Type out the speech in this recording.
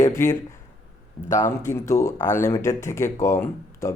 ভিআইপির দাম কিন্তু আনলিমিটেড থেকে কম। তবে।